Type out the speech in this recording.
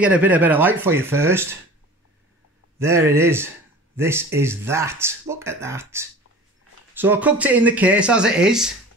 Get a bit of better light for you first. There it is. This is that. Look at that. So I cooked it in the case as it is.